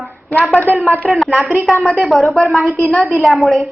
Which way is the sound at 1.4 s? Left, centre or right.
Right.